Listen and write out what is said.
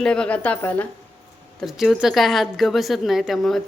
लय बघा तापायला. तर चिवचं काय हात गबसत नाही, त्यामुळं.